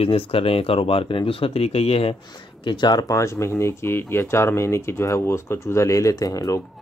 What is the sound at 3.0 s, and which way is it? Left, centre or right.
Speech, left.